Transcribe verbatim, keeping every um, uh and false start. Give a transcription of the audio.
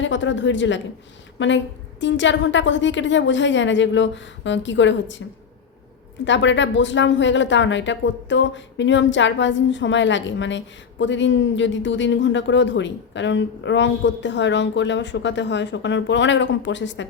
কতটা ধৈর্য লাগে, মানে তিন চার ঘন্টা কোথা দিয়ে কেটে যায় বোঝাই যায় না যেগুলো কী করে হচ্ছে। তারপর এটা বসলাম হয়ে গেলো তা নয়, এটা করতেও মিনিমাম চার পাঁচ দিন সময় লাগে, মানে প্রতিদিন যদি দু তিন ঘন্টা করেও ধরি, কারণ রঙ করতে হয়, রঙ করলে আবার শোকাতে হয়, শোকানোর পর অনেক রকম প্রসেস থাকে।